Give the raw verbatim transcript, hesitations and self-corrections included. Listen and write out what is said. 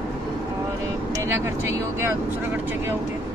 और पहला खर्चा ये हो गया, दूसरा खर्चा क्या हो गया?